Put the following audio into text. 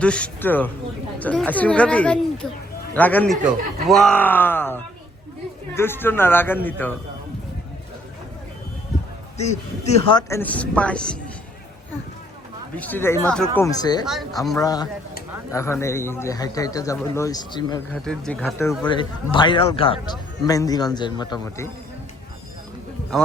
দুষ্ট আইসক্রিম খাবি? রাগান্বিত। ওয়া, দুষ্ট না রাগান্বিত। তুই hot and spicy. বৃষ্টিটা এইমাত্র কমছে। আমরা এখন এই যে হাইটে হাইটে যাবো লো স্টিমার ঘাটের যে ঘাটের উপরে ভাইরাল ঘাট মেহেন্দিগঞ্জের মোটামুটি।